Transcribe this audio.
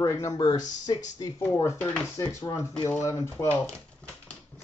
Break number 6436. We're on to the 11-12.